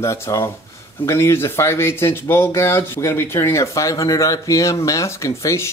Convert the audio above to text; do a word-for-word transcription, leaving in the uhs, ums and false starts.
That's all. I'm gonna use a five eighths inch bowl gouge. We're gonna be turning at five hundred R P M, mask and face.